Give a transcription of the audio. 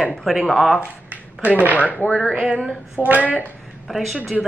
And putting a work order in for it, but I should do